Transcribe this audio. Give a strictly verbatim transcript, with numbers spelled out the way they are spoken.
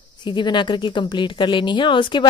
सीधी बना करके कंप्लीट कर लेनी है। और उसके बाद।